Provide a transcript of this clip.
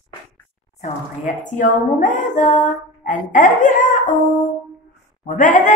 سوف يأتي يوم ماذا؟ الأربعاء. وبعد.